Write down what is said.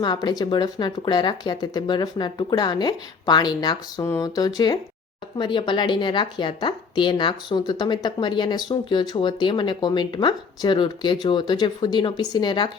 આપણે જે બરફના ટુકડા રાખ્યા હતા તે બરફના ટુકડા અને પાણી નાખશું. તો જે તકમરિયા પલાળીને રાખ્યા હતા તે નાખશું. તો તમે તકમરિયાને શું કહો છો તે મને કોમેન્ટમાં જરૂર કહેજો. તો જે ફુદીનો પીસીને રાખ્યો.